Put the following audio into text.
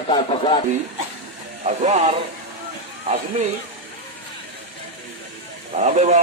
Pergerakan Azwar Azmi. Bebas.